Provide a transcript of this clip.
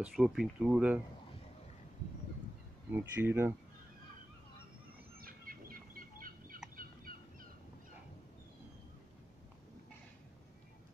A sua pintura, muito gira.